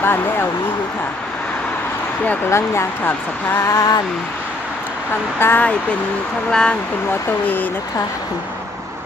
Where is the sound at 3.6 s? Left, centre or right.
Left.